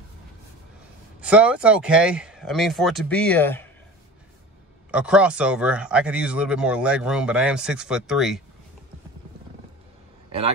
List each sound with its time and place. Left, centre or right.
1.2 s speech: centre
4.9 s speech: centre